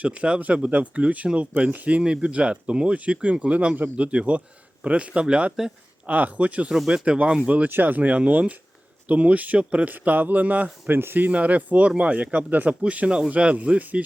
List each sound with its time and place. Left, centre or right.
0.0 s speech: right
6.1 s speech: right
6.9 s speech: right
7.7 s speech: right
9.9 s a man's voice: right
10.8 s speech: right
11.3 s speech: right